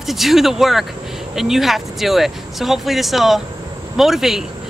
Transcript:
To do the work, and you have to do it. So hopefully this will motivate.